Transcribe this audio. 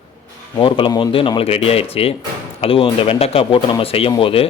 மோர் குழம்பு வந்து நம்மளுக்கு ரெடி ஆயிடுச்சு. அதுவும் இந்த வெண்டைக்காய் போட்டு நம்ம செய்யும் போது.